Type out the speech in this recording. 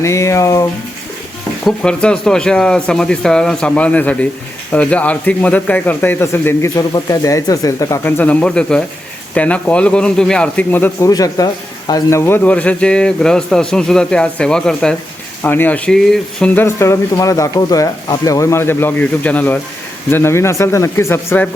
आणि खूप खर्च असतो अशा समाधीस्थळाला सांभाळण्यासाठी. जर आर्थिक मदत काय करता येत असेल, देणगी स्वरूपात काय द्यायचं असेल, तर काकांचा नंबर देतो आहे, त्यांना कॉल करून तुम्ही आर्थिक मदत करू शकता. आज 90 वर्षाचे गृहस्थ असूनसुद्धा ते आज सेवा करतायत आणि अशी सुंदर स्थळं मी तुम्हाला दाखवतो आहे आपल्या होय महाराजा ब्लॉग यूट्यूब चॅनलवर. जर नवीन असेल तर नक्की सबस्क्राईब.